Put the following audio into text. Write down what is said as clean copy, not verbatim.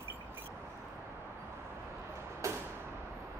(no speech)